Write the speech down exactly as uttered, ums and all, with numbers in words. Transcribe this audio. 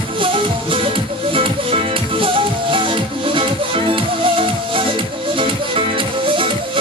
(no speech)